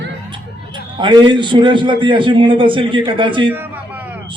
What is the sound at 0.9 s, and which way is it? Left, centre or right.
A man's voice, centre.